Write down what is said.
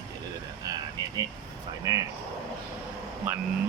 เดี๋ยวเนี่ยนี่ไฟหน้า มัน